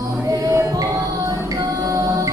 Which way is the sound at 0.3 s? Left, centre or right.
Right.